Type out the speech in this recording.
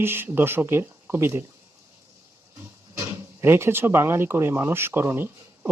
দশকের কবিদের। রেখেছ বাঙালি করে মানুষ করনি।